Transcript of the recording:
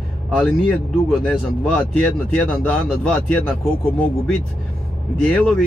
Ali nije dugo, ne znam, 2 tjedna, tjedan dana, 2 tjedna koliko mogu biti dijelovi.